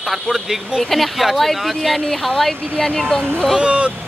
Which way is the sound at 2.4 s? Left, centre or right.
Centre.